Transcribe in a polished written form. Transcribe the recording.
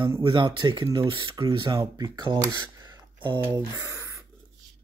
Without taking those screws out because of